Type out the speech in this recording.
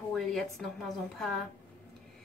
Hole jetzt nochmal so ein paar